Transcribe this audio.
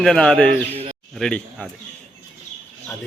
Adesh ready Adesh.